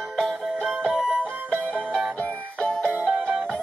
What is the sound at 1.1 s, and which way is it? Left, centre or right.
Music, right.